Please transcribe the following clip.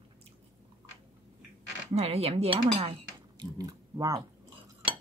Cái này nó giảm giá bữa nay. Wow.